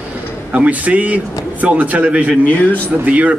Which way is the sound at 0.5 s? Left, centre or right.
Right.